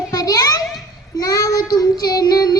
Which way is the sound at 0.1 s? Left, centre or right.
Left.